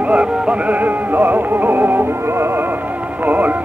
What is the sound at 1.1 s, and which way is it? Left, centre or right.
Music, right.